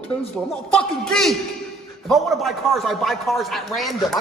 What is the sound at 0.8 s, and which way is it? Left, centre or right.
A man's voice, centre.